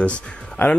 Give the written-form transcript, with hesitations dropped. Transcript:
I don't